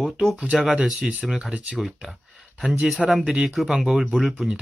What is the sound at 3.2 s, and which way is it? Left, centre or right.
Speech, centre.